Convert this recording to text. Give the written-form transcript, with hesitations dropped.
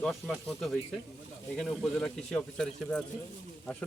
10 মাস মতো হয়েছে। এখানে উপজেলা কৃষি অফিসার হিসেবে আছি। আসলে।